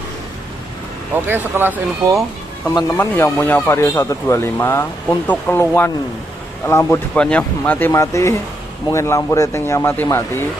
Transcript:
Oke, sekelas info teman-teman yang punya Vario 125, untuk keluhan lampu depannya mati-mati, mungkin lampu ratingnya mati-mati.